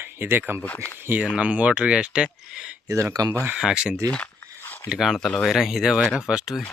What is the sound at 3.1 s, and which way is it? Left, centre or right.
Speech, right.